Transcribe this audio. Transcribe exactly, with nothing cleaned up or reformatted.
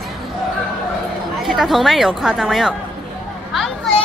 去大头麦有夸张没有？